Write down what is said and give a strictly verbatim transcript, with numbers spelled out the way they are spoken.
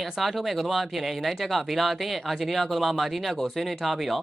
အစားထိုးမဲ့ကစားသမားအဖြစ်လည်း United ကဗီလာအသင်းရဲ့အာဂျင်တီးနားကစားသမားမာတီနက်ကိုဆွေးနွေးထားပြီးတော့။